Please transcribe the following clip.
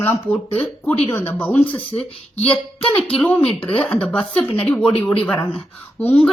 போட்டு கூட்டிட்டு வந்த பவுன்சஸ் எத்தனை கிலோமீட்டரு அந்த பஸ்ஸை பின்னாடி ஓடி ஓடி வராங்க. உங்க.